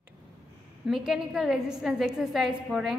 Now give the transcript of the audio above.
Mechanical resistance exercise for.